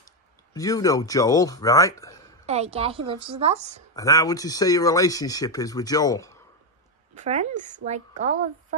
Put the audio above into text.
You know Joel, right? Yeah, he lives with us. And how would you say your relationship is with Joel? Friends, like all of